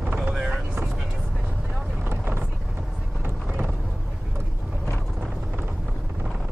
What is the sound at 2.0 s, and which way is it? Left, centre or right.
Vehicle, right.